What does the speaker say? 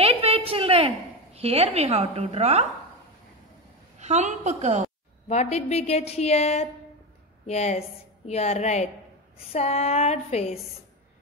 Wait, wait children. Here we have to draw hump curve. What did we get here? Yes, you are right. Sad face.